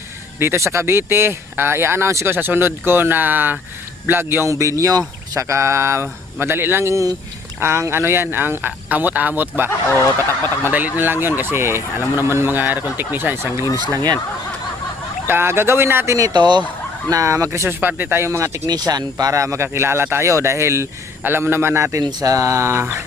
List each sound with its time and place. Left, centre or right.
0.3 s speech: right
10.7 s speech: right
13.7 s speech: right
15.3 s speech: right
16.1 s speech: right
16.4 s fowl: right
17.1 s speech: right
18.3 s speech: right
18.7 s speech: right
22.2 s speech: right